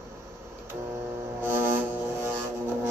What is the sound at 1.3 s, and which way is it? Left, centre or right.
Music, right.